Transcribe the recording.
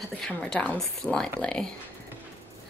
Put the camera down slightly.